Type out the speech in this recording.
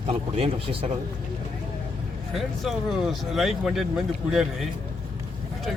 ತನಕ ಕೊಡ್ದು ಏನು ವಿಶೇಷ ಸರ್ ಅದು? ಫ್ರೆಂಡ್ಸ್ ಅವರು ಲೈಕ್ ಮಂಡೆಡ್ ಮಂದಿ ಕುಡಿಯಾರಿ ಅಷ್ಟೇ.